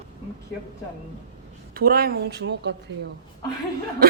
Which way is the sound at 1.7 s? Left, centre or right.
Right.